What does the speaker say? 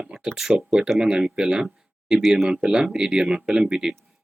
অর্থাৎ সব কয়টা মান আমি পেলাম, এবি এর মান পেলাম, এডি এর মান পেলাম, বিডি।